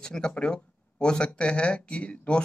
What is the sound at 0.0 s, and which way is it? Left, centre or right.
Speech, centre.